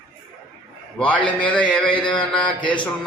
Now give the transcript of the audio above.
వాళ్ళ మీద ఏవైనా కేసులున్నా.